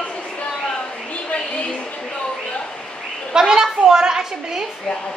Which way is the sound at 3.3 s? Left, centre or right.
Centre.